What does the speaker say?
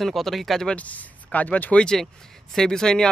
কতটা কি কাজবাজ হয়েছে সেই বিষয় নিয়ে।